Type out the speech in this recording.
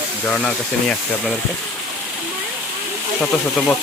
ঝর্ণার কাছে নিয়ে আসছে আপনাদেরকে। শত শত বছর।